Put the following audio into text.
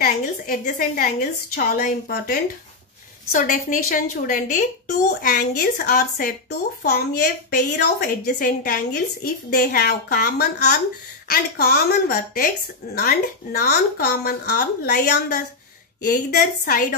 Angles, adjacent angles చాలా important. So definition చూడండి. Two angles are said to form a pair of adjacent angles if they have common arm and common vertex and non common arm lie on the either side.